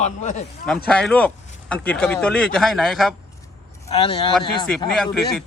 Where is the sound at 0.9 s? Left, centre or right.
Centre.